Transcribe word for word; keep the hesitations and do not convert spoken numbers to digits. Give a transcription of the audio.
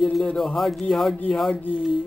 You little huggy, huggy, huggy.